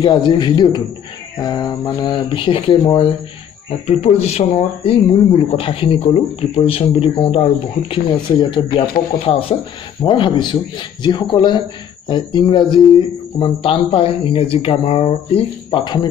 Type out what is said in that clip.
আজিৰ ভিডিঅ'টোত মানে বিশেষকৈ মই প্ৰিপজিশ্যনৰ এই মূল মূল কথাখিনি ক'লোঁ। প্ৰিপজিশ্যন বুলি কওঁতে আৰু বহুতখিনি আছে, ইয়াতে ব্যাপক কথা আছে। মই ভাবিছোঁ যিসকলে ইংৰাজী অকণমান টান পায়, ইংৰাজী গ্ৰামাৰৰ এই প্ৰাথমিক।